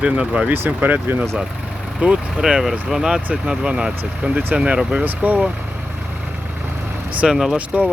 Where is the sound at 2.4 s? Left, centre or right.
Centre.